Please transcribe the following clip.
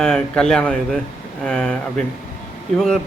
கல்யாணம் இது அப்படின்னு. இவங்க.